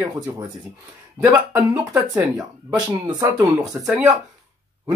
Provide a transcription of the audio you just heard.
خوتي خواتاتي. دابا النقطة الثانية، باش نسلطوا النقطة الثانية.